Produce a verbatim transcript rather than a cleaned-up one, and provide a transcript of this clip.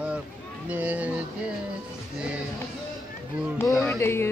Neredesin? Buradayım.